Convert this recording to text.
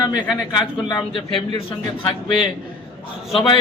আমি এখানে কাজ করলাম যে ফ্যামিলির সঙ্গে থাকবে সবাই।